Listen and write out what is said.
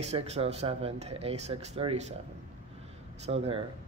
A607 to A637. So they're